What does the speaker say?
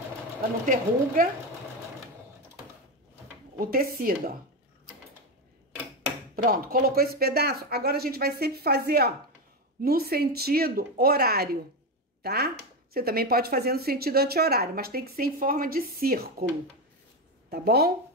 Pra não ter ruga o tecido, ó. Pronto, colocou esse pedaço. Agora a gente vai sempre fazer, ó, no sentido horário, tá? Você também pode fazer no sentido anti-horário, mas tem que ser em forma de círculo, tá bom?